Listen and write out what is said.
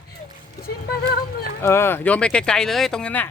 ชิ้นเบ้อเริ่มเลย เออ โยนไปไกลๆเลยตรงนั้นน่ะ